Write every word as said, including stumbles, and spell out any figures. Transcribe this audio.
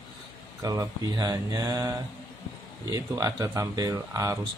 Kelebihannya yaitu ada tampil arus.